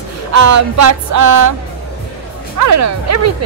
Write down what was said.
But I don't know, everything.